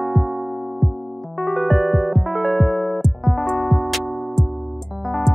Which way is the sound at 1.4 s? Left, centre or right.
Centre.